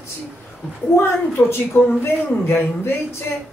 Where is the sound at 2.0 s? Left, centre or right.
Left.